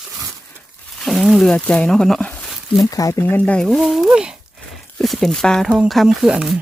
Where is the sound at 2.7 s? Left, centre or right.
Left.